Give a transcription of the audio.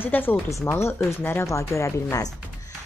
Dəfə uduzmağı özünə rəva görə bilməz.